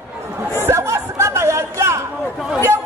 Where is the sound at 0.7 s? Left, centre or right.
Right.